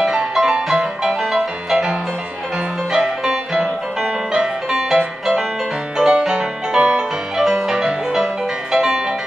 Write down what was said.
(no speech)